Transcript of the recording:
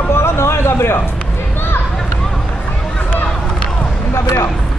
Bola não, hein, Gabriel? Hein, Gabriel?